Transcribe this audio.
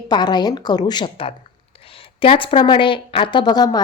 पारायण करू शकतात. त्याचप्रमाणे आता बघा.